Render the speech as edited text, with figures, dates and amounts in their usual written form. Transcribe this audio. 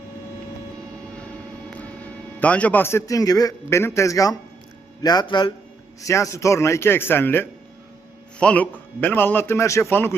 Daha önce bahsettiğim gibi benim tezgahım Leadville CNC Torna 2 eksenli Fanuc. Benim anlattığım her şey Fanuc.